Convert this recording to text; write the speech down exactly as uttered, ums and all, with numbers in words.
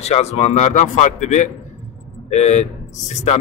Şanzımanlardan farklı bir e, sistem.